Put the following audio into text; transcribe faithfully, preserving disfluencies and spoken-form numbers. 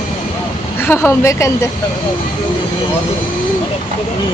ಬೇಕಂತೆ.